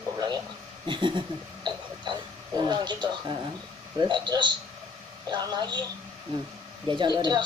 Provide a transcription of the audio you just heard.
Gue bilang ya. Kan gue bilang gitu. Terus? Terus lama lagi. Dia contoh nih.